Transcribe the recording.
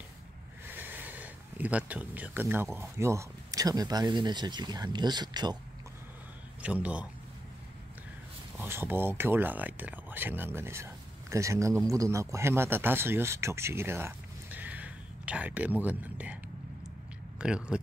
이 밭도 이제 끝나고 요 처음에 발견했을 적에 한 6촉 정도 소복해 올라가 있더라고, 생강근에서. 그 생강근 묻어놨고 해마다 5, 6촉씩 이래가 잘 빼먹었는데, 그리고 그